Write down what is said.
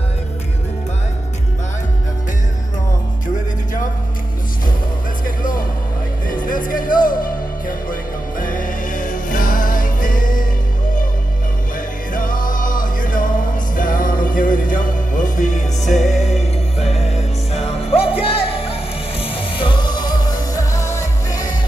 I feel it might have been wrong. You ready to jump? Let's go. Let's get low. Like this. Let's get low. Can't break a man like this. And when it all, you know, it's down. Okay, ready to jump? We'll be safe and sound. Okay!